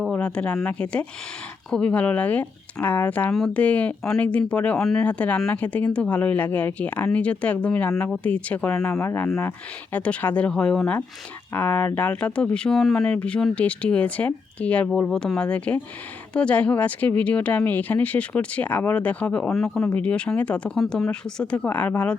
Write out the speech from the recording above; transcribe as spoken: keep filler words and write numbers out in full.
ওর হাতে রান্না খেতে খুবই ভালো লাগে। আর তার মধ্যে অনেক দিন পরে অন্যের হাতে রান্না খেতে কিন্তু ভালোই লাগে আর কি। আর নিজের তো একদমই রান্না করতে ইচ্ছে করে না, আমার রান্না এত স্বাদের হয়ও না। আর ডালটা তো ভীষণ মানে ভীষণ টেস্টি হয়েছে, কি আর বলবো তোমাদেরকে। তো যাই হোক, আজকের ভিডিওটা আমি এখানেই শেষ করছি। আবারও দেখা হবে অন্য কোনো ভিডিওর সঙ্গে। ততক্ষণ তোমরা সুস্থ থেকো আর ভালো।